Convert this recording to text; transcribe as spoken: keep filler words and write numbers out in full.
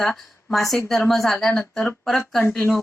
मासिक धर्म झाल्यानंतर परत कंटिन्यू.